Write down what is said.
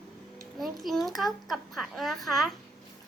มากินข้าวกับผักนะคะ